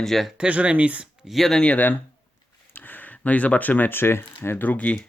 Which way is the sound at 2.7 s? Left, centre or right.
Left.